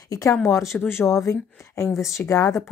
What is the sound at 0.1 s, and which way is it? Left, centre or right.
Speech, left.